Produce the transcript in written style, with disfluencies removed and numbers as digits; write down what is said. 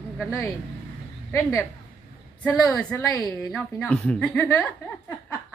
มันก็เลย เป็นแบบ เสลอสไลเนาะพี่น้อง